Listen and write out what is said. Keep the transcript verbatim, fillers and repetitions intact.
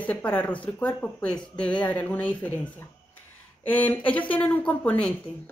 Este para rostro y cuerpo, pues debe de haber alguna diferencia. Eh, ellos tienen un componente.